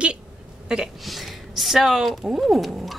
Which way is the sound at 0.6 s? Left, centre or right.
Centre.